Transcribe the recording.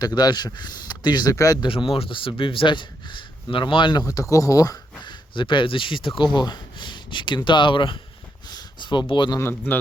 Так далі. Тисяч за 5 даже можете собі взяти нормального такого, за 5, за 6 такого чи кентавра свободно на.